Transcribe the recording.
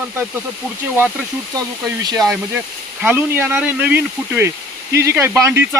म्हणतायत तसं पुढचे वॉटरशूटचा जो काही विषय आहे, म्हणजे खालून येणारे नवीन फुटवे, ती जी काही बांधीचा.